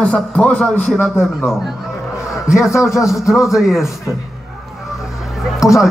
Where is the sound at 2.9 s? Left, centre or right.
Left.